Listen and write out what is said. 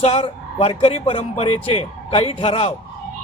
वारकरी परंपरेचे काही ठराव.